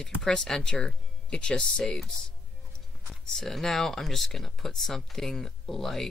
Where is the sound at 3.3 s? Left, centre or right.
Centre.